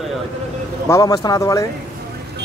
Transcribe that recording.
बाबा मस्तनाथ वाले।